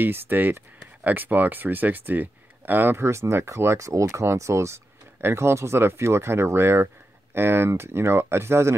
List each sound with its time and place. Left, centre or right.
0.0 s speech: right